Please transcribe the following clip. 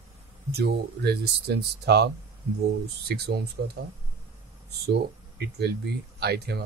जो रेजिस्टेंस था वो 6 ohms का था, so it will be I3।